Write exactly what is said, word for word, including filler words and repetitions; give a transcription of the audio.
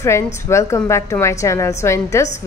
Friends, welcome back to my channel. So in this